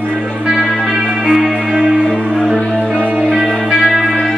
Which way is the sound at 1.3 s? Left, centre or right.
Centre.